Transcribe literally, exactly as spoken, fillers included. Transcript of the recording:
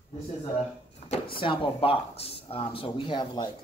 This is a sample box. Um, so we have like